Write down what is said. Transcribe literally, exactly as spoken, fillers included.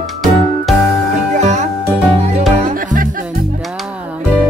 Ang ganda.